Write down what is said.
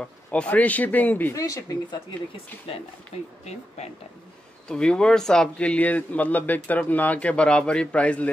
और free shipping भी, free shipping के साथ। ये देखिए इसकी प्लेन पैंट है। तो व्यूवर्स आपके लिए मतलब एक तरफ ना के बराबर ही प्राइस।